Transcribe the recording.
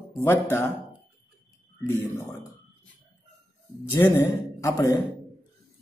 વત્તા બીએમનો વર્ગ, જેને આપણે